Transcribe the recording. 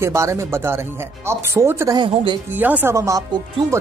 के बारे में बता रही हैं। आप सोच रहे होंगे कि यह सब हम आपको क्यों।